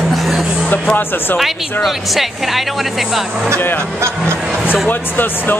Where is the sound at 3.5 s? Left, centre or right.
Left.